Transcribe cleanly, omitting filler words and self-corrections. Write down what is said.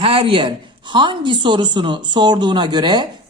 Her yer hangi sorusunu sorduğuna göre.